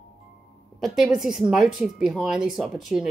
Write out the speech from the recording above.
But there was this motive behind this opportunity.